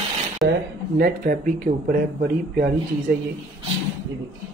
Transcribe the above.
है net fabric के ऊपर है, बड़ी प्यारी चीज़ है ये। देखिए।